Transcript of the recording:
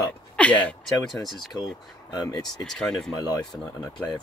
Yeah, table tennis is cool. It's kind of my life, and I play every.